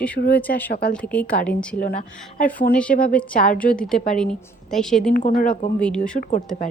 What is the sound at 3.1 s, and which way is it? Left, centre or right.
A woman's voice, centre.